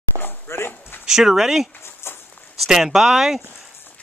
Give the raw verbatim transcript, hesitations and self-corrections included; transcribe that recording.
Ready? Shooter ready? Stand by.